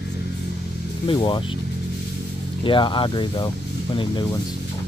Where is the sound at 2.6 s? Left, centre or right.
Centre.